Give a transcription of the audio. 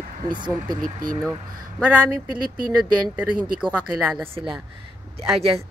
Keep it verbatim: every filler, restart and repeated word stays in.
Mismong Pilipino. Maraming Pilipino din pero hindi ko kakilala sila. I just,